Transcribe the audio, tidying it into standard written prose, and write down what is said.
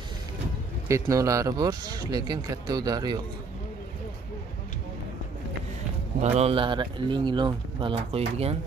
Пятно lari bor, lekin katta удар i yo'q. Balonlari Linglong balon qo'yilgan.